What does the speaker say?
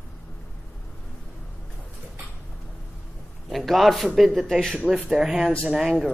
And God forbid that they should lift their hands in anger.